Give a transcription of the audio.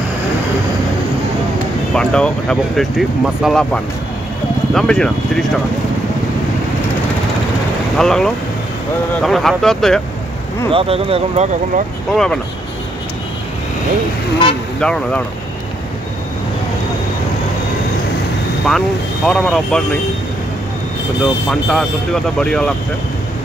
পানটাও havoc tasty, মশালা পান, দাম বেশি না, 30 টাকা। ভালো লাগলো। তখন হাঁটতে হাঁটতে রাখ এখন, এখন রাখ, এখন রাখ, কোনো ব্যাপার না। দাঁড়াও না, দাঁড়াও না। পান খাওয়ার আমার অভ্যাস নেই, কিন্তু পানটা সত্যি কথা বড়িয়া লাগছে।